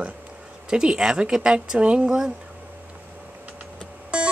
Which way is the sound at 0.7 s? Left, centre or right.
Centre.